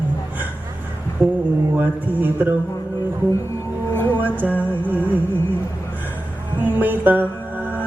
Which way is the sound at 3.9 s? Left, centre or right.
Left.